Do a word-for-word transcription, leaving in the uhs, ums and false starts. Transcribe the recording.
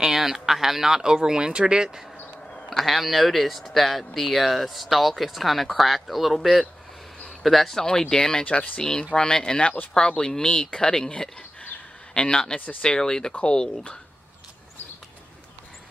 And I have not overwintered it. I have noticed that the uh, stalk is kind of cracked a little bit, but that's the only damage I've seen from it, and that was probably me cutting it and not necessarily the cold.